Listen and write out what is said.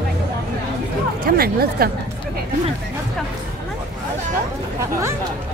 Come on, let's go. Come on, let's go. Come on, let's go. Come on.